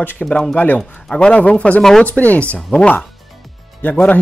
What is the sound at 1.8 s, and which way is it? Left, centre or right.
Speech, centre.